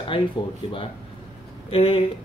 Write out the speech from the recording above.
iPhone, di ba? Eh,